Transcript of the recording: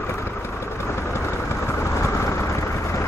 (no speech)